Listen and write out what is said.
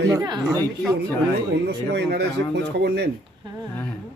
অন্য সময় এনারা এসে খোঁজ খবর নেন? হ্যাঁ।